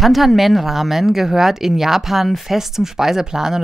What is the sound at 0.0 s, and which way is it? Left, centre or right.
Speech, centre.